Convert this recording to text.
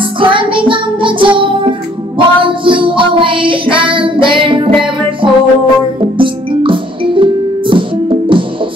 Climbing on the door. One flew away and then there were four.